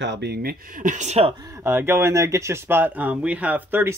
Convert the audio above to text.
Kyle being me. So go in there, get your spot. We have 30.